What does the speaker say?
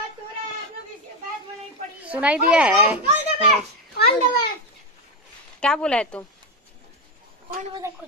सुनाई दिया है? हाँ। क्या बोला है तुम?